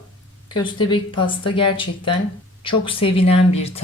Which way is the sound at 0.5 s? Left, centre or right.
Centre.